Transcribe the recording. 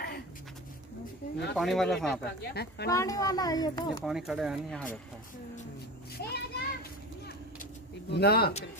ये पानी वाला सांप है। पानी वाला है ये तो। ये पानी खड़े हैं यहाँ रहता है। ना।